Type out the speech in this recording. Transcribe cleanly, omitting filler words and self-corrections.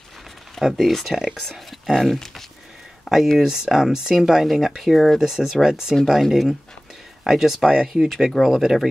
of these tags. And I use seam binding up here. This is red seam binding. I just buy a huge big roll of it every